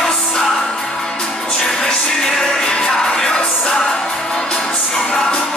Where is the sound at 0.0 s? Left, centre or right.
Centre.